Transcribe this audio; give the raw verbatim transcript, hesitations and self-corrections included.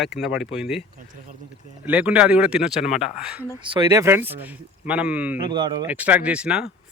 కింద పడిపోయింది, లేకుంటే అది కూడా తినొచ్చు అనమాట. సో ఇదే ఫ్రెండ్స్, మనం ఎక్స్ట్రాక్ట్ చేసిన.